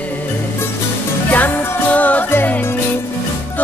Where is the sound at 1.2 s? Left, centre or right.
Left.